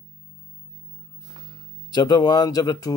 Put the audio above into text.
Chapter 1, chapter 2.